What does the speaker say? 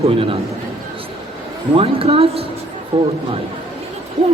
Oynanan Minecraft, Fortnite.